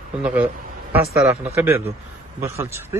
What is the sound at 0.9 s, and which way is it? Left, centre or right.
Speech, centre.